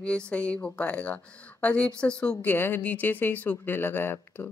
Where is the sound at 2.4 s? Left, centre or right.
Left.